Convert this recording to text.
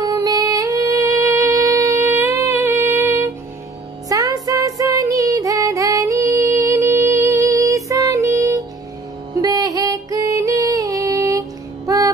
में। सा सा सा नी ध ध नी नी सा नी बहकने।